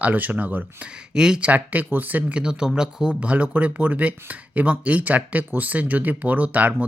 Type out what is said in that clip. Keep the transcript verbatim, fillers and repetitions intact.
আলোচনা করো। এই চারটে কোশ্চেন কিন্তু তোমরা খুব ভালো করে পড়বে এবং এই চারটে কোশ্চেন যদি পড়ো, তার মধ্যে।